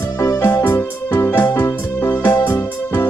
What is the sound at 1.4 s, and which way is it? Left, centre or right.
Music, left.